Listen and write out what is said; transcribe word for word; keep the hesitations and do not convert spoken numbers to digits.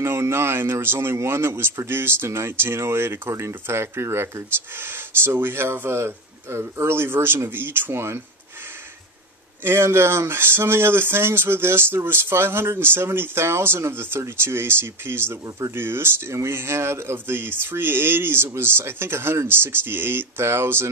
oh nine. There was only one that was produced in nineteen oh eight according to factory records. So we have a, a early version of each one. And um, some of the other things with this, there was five hundred seventy thousand of the thirty-two A C Ps that were produced, and we had of the three eighties, it was I think a hundred sixty-eight thousand.